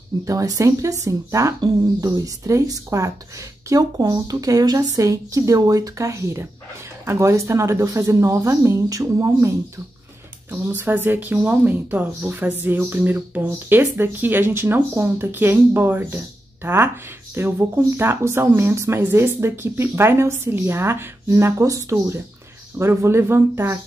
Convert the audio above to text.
Então, é sempre assim, tá? 1, 2, 3, 4, que eu conto, que aí eu já sei que deu 8 carreira. Agora, está na hora de eu fazer novamente um aumento. Então, vamos fazer aqui um aumento, ó. Vou fazer o primeiro ponto. Esse daqui, a gente não conta que é em borda, tá? Então, eu vou contar os aumentos, mas esse daqui vai me auxiliar na costura. Agora, eu vou levantar.